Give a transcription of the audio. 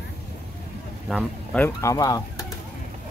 น้ำเอ้ยเอาเปล่า